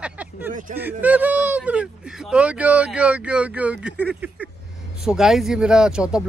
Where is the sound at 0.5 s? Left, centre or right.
Right.